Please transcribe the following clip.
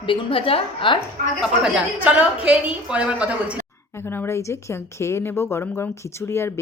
বেগুন ভাজা আর পাঁপড় ভাজা। চলো খেয়ে নিই, পরে আবার কথা বলছি। এখন আমরা এই যে খেয়ে নেব গরম গরম খিচুড়ি আর।